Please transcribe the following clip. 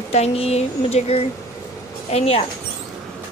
Thingy majigger. And yeah.